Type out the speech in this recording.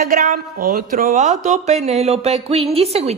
Instagram ho trovato Penelope, quindi seguite.